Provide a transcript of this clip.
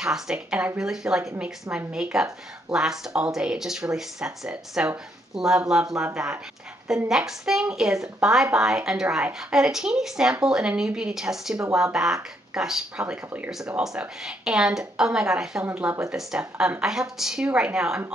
Fantastic, and I really feel like it makes my makeup last all day. It just really sets it. So love, love, love that. The next thing is Bye Bye Undereye. I got a teeny sample in a NewBeauty test tube a while back. Gosh, probably a couple years ago also. And oh my God, I fell in love with this stuff. I have two right now. I'm